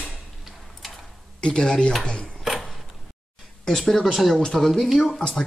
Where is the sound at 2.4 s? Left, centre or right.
Centre.